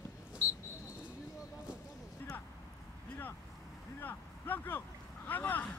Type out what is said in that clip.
Mira, mira, mira. Blanco, vamos.